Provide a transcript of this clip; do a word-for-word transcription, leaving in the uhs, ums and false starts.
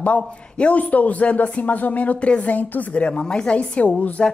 Bom? Eu estou usando assim mais ou menos trezentos gramas, mas aí você usa.